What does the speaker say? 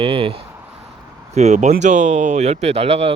그 먼저 10배 날아가.